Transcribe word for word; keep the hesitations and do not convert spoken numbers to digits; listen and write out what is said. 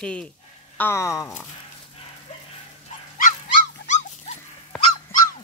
T R.